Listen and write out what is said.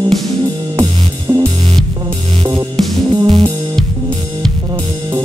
(no speech)